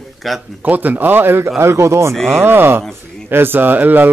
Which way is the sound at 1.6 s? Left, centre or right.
Right.